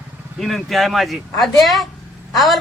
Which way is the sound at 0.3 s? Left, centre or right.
Centre.